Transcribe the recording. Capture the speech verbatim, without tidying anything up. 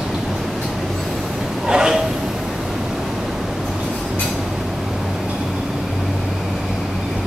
Alright.